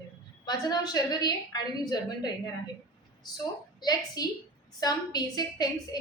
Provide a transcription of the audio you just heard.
माझं नाव शर्वरी आहे आणि मी जर्मन ट्रेनर आहे. So let's see some basic things.